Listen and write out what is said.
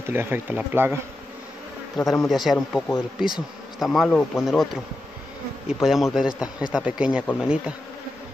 Le afecta la plaga. Trataremos de asear un poco del piso. Está malo, poner otro. Y podemos ver esta pequeña colmenita.